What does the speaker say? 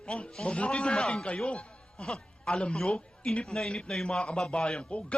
Mabuti dumating kayo. Alam nyo, inip na inip na yung mga kababayan ko.